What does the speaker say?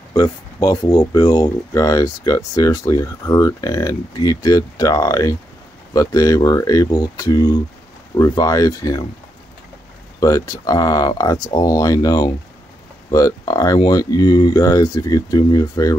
Buffalo Bill, guys, got seriously hurt and he did die, but they were able to revive him. But that's all I know. But I want you guys, if you could do me a favor.